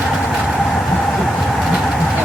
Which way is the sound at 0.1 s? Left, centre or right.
Centre.